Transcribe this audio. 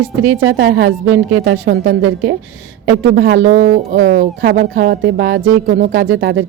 স্ত্রী চায় তার হাজব্যান্ডকে, তার সন্তানদেরকে একটু ভালো খাবার খাওয়াতে বা যে কোনো কাজে তাদের।